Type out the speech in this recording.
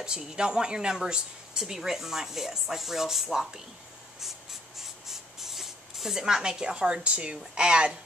To. You don't want your numbers to be written like this, like real sloppy, because it might make it hard to add.